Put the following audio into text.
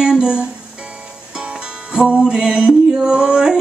Up holding your